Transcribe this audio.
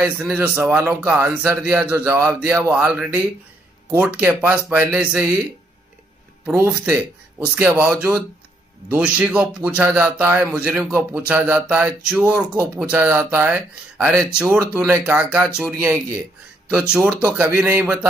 इसने जो सवालों का आंसर दिया, जो जवाब दिया, वो ऑलरेडी कोर्ट के पास पहले से ही प्रूफ थे। उसके बावजूद दोषी को पूछा जाता है, मुजरिम को पूछा जाता है, चोर को पूछा जाता है, अरे चोर तूने कहाँ कहाँ चोरियां की? तो चोर तो कभी नहीं बता।